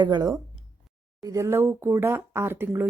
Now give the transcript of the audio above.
ಇದೆಲ್ಲವೂ ಕೂಡ 6 ತಿಂಗಳು.